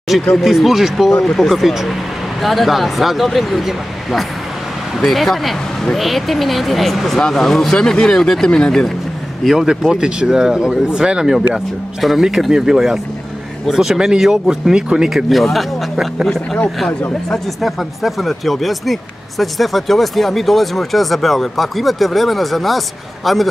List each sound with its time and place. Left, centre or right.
0.3 s speech: centre
9.4 s speech: centre
9.7 s speech: centre
15.2 s speech: centre
17.6 s speech: centre